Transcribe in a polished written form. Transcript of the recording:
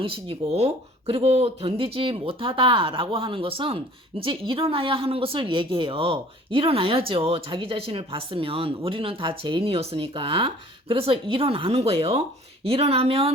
방식이고, 그리고 견디지 못하다라고 하는 것은 이제 일어나야 하는 것을 얘기해요. 일어나야죠. 자기 자신을 봤으면 우리는 다 죄인이었으니까. 그래서 일어나는 거예요. 일어나면.